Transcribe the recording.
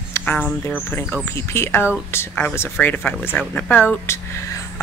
They were putting OPP out. I was afraid if I was out and about.